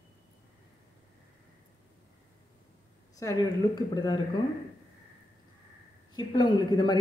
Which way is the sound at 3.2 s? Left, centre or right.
Centre.